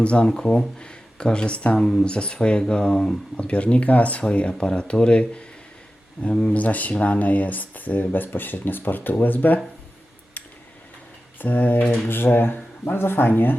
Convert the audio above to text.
Urządzonku korzystam ze swojego odbiornika, swojej aparatury. Zasilane jest bezpośrednio z portu USB. Także bardzo fajnie.